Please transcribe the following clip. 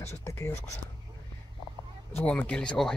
Jos tekee joskus suomenkielisen ohjelman.